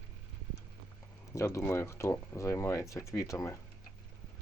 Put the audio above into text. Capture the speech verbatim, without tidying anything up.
Я думаю, хто займається квітами.